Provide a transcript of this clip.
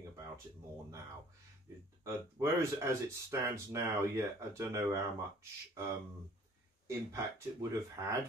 About it more now. Whereas as it stands now, yeah, I don't know how much impact it would have had.